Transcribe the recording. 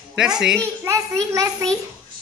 Let's see. Let's see. Let's see.